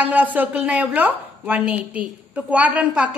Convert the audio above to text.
Angle of சர்க்கிள்னா எவ்வளோ? 180. இப்போ quadrant பார்க்கலாம்.